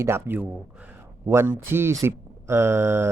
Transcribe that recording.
ดับอยู่ วันที่10